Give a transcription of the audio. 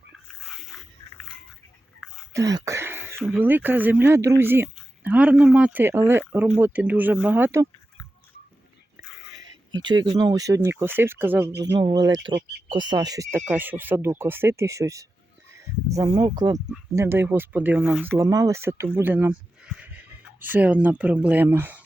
Так, щоб велика земля, друзі, гарно мати, але роботи дуже багато. І чоловік знову сьогодні косив, сказав, знову електрокоса, щось така, що в саду косити, щось замовкла. Не дай Господи, вона зламалася, то буде нам ще одна проблема.